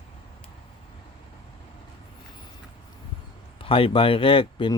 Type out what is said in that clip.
ไพ่ใบแรกเป็น